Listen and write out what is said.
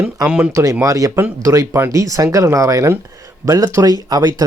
அம்மன் துணை மாரியப்பன், துரைப்பாண்டி, சங்கரநாராயணன், வெள்ளத்துறை அவைத்தலைவர்.